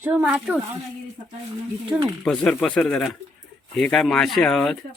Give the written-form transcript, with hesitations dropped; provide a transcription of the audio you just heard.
पसर पसर जरा. हे काय मासे आहात.